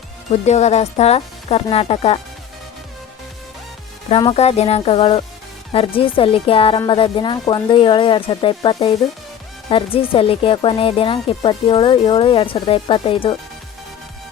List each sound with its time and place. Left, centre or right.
0.4 s speech: centre
4.1 s speech: centre